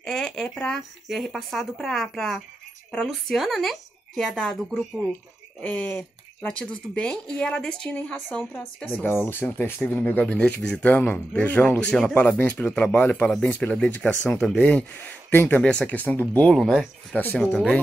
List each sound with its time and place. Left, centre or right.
0.0 s a woman's voice: centre
5.6 s speech: left
6.4 s speech: centre
10.3 s speech: centre
16.5 s speech: centre